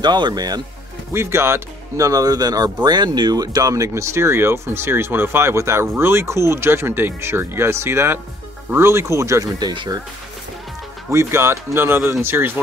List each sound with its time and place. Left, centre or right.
0.0 s speech: right
1.1 s speech: right
2.0 s speech: right
3.9 s speech: right
9.4 s speech: right
11.1 s speech: right